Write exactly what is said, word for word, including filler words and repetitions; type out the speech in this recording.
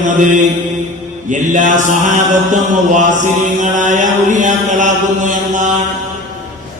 എല്ലാ സ്വഹാബത്തും വാസിലീങ്ങളായ ഔലിയാക്കളാകുന്നു എന്നാണ്.